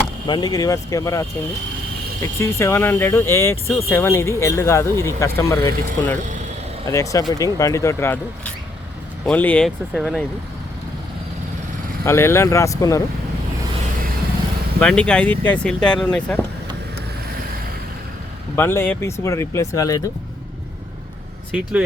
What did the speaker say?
బండికి reverse camera వచ్చింది. XUV 700 AX7 ఇది, ఎల్ కాదు. ఇది కస్టమర్ పెట్టించుకున్నాడు, అది ఎక్స్ట్రా ఫిట్టింగ్, బండితోటి రాదు. ఓన్లీ AX7 ఇది. వాళ్ళు ఎల్ అని రాసుకున్నారు. బండికి ఐదింటికి సిల్ టైర్లు ఉన్నాయి సార్. బండిలో ఏ పీస్ కూడా రిప్లేస్ కాలేదు. సీట్లు.